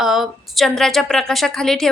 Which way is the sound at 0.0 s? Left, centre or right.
Centre.